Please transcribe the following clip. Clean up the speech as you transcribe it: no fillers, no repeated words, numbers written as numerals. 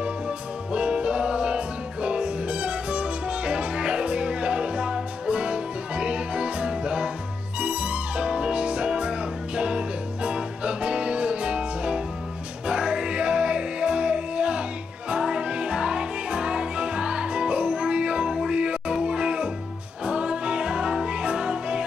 Was 1,000 crosses, $1 million worth of nickels and dimes. She sat around counted it a million times. Ay, ay, ay, ay. Heidi, Heidi, Heidi, Heidi. Odie, odie, odie, oh. Odie, odie, odie.